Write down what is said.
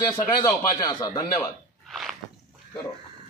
सगळें जावपाचें आसा. धन्यवाद. करो.